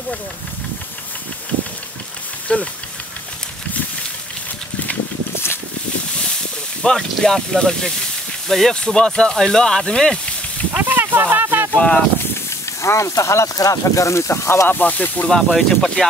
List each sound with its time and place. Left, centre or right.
2.4 s speech: left
6.8 s speech: centre
10.8 s speech: right
11.7 s speech: left
12.8 s speech: left
14.3 s speech: left
14.7 s speech: left
15.2 s speech: centre